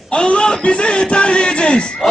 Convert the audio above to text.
Allah bize yeter diyeceğiz.